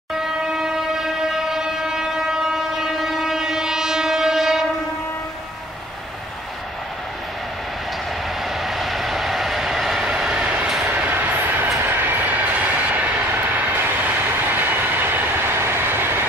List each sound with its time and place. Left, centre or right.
0.6 s train: centre
8.5 s vehicle: centre
11.0 s train: right
12.0 s vehicle: right
13.6 s train: right